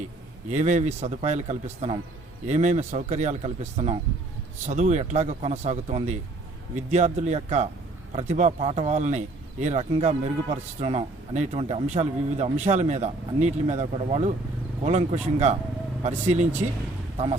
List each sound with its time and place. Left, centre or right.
0.5 s speech: right